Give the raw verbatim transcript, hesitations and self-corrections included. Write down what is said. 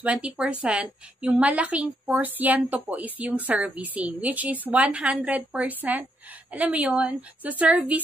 twenty percent, yung malaking porsyento po is yung servicing, which is one hundred percent. Alam mo yon? So, service.